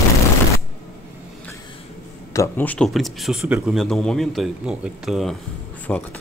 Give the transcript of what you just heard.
Так, ну что, в принципе, все супер, кроме одного момента. Ну, это факт.